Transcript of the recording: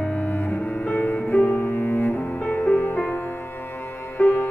(no speech)